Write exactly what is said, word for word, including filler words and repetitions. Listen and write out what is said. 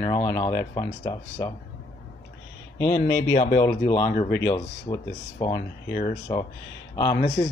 And all that fun stuff. So, and maybe I'll be able to do longer videos with this phone here. So, um, this is